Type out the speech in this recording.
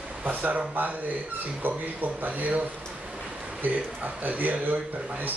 Pasaron más de 5.000 compañeros que hasta el día de hoy permanecen.